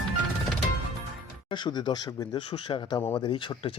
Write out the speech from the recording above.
শুধু দর্শকবৃন্দ, সুস্বাগতম আমাদের এই ছোট্ট।